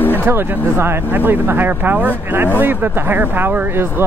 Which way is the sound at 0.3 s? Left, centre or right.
Right.